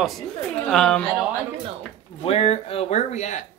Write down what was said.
I don't know. Where are we at?